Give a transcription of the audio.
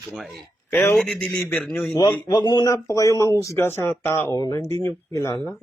Ko nga eh. Kaya Hindi deliver nyo, hindi. Wag muna po kayo manghusga sa tao na hindi niyo kilala.